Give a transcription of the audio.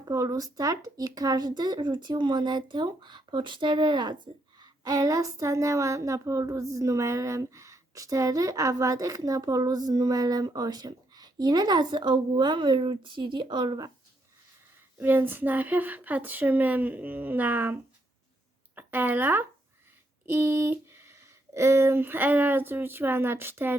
Polu start i każdy rzucił monetę po cztery razy. Ela stanęła na polu z numerem 4, a Władek na polu z numerem 8. Ile razy ogółem rzucili orła? Więc najpierw patrzymy na Ela i Ela rzuciła na 4.